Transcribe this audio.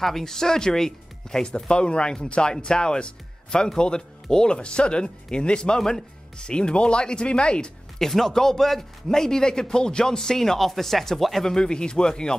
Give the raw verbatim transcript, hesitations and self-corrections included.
Having surgery in case the phone rang from Titan Towers. A phone call that all of a sudden, in this moment, seemed more likely to be made. If not Goldberg, maybe they could pull John Cena off the set of whatever movie he's working on.